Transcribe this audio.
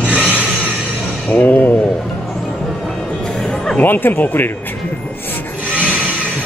おお、ワンテンポ遅れる。